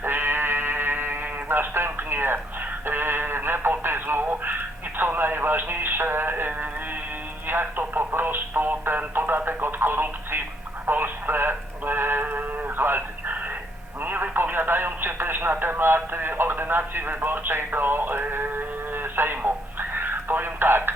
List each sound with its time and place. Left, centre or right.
0.0 s sheep: right
2.8 s speech: right
10.8 s radio: right
14.0 s speech: right
20.0 s radio: right